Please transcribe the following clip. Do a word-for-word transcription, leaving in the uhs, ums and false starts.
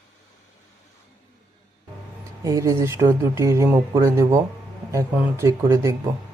এই রেজিস্টর দুটি রিমুভ করে দেব। এখন চেক করে দেখব।